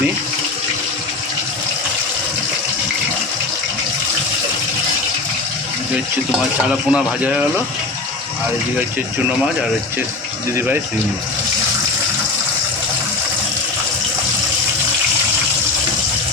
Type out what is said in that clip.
এদিকে হচ্ছে তোমার চারাপোনা ভাজা হয়ে গেল, আর এদিকে হচ্ছে চুনো মাছ, আর হচ্ছে দিদিভাই শিঙি মাছ।